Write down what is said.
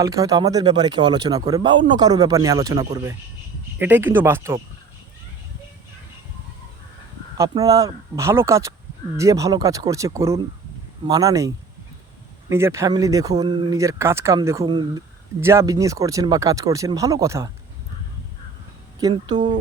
কালকে হয়তো আমাদের ব্যাপারে কেউ আলোচনা করবে বা অন্য কারোর ব্যাপার নিয়ে আলোচনা করবে। এটাই কিন্তু বাস্তব। আপনারা ভালো কাজ, যে ভালো কাজ করছে করুন, মানা নেই। নিজের ফ্যামিলি দেখুন, নিজের কাজ কাম দেখুন, যা বিজনেস করছেন বা কাজ করছেন ভালো কথা, কিন্তু।